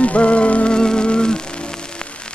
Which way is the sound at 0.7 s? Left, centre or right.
Left.